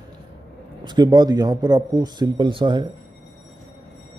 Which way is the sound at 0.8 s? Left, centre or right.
Centre.